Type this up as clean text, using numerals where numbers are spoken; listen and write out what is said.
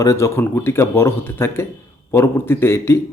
পরে যখন গুটিকা বড় হতে থাকে পরবর্তীতে এটি